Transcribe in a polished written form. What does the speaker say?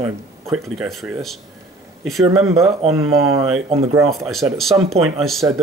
Quickly go through this. If you remember on the graph that I said, at some point I said that